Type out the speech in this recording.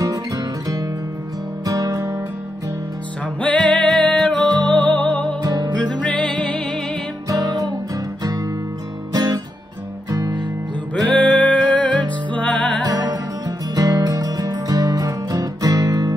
Somewhere over the rainbow, bluebirds fly.